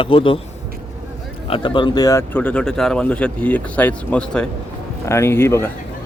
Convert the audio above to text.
दाखवतो. आतापर्यंत या छोट्या छोट्या चार बांधोशात ही एक साईज मस्त आहे आणि ही बघा.